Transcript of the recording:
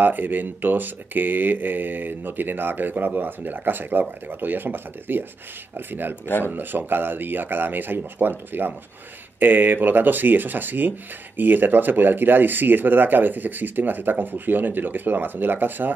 Eventos que no tienen nada que ver con la programación de la casa. Y claro, 44 días son bastantes días al final, porque son cada día, cada mes hay unos cuantos, digamos. Por lo tanto, sí, eso es así, y el Teatro se puede alquilar, y sí, es verdad que a veces existe una cierta confusión entre lo que es programación de la casa.